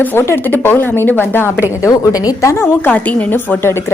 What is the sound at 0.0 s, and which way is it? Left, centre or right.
A woman's voice, left.